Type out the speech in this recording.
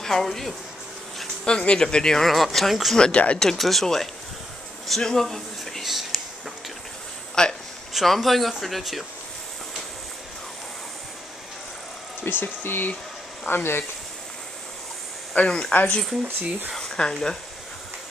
How are you? I haven't made a video in a long time because my dad took this away. Zoom up on the face. Not good. Alright, so I'm playing Left 4 Dead 2. 360, I'm Nick. And as you can see, kinda,